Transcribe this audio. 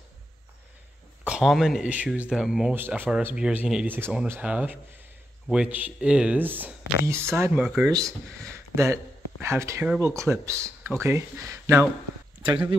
Common issues that most FRS BRZ and 86 owners have, which is these side markers that have terrible clips, okay? Now, technically